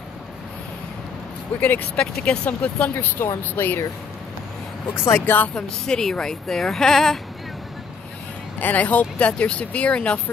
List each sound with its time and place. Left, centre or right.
1.6 s speech: left
2.0 s a woman's voice: centre
3.2 s speech: left
4.9 s speech: left
5.5 s a woman's voice: centre
8.5 s speech: left